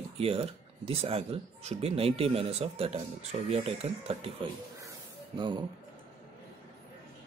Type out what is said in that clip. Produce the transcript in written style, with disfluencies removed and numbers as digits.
Here this angle should be 90 minus of that angle. So we have taken 35. Now.